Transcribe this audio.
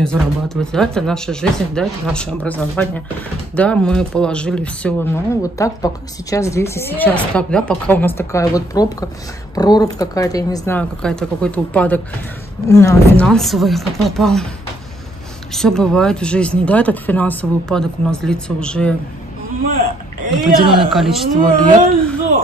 Зарабатывать, да, это наша жизнь, да, это наше образование, да, мы положили все, но вот так пока сейчас, здесь и сейчас так, да, пока у нас такая вот пробка, прорубь какая-то, я не знаю, какой-то упадок финансовый попал. Все бывает в жизни, да, этот финансовый упадок у нас длится уже определенное количество лет.